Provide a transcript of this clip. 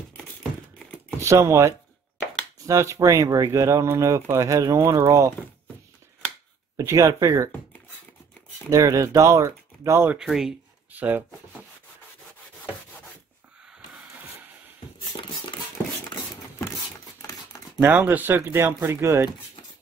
Somewhat. It's not spraying very good. I don't know if I had it on or off. But you got to figure it. There it is. Dollar Tree. So now I'm going to soak it down pretty good.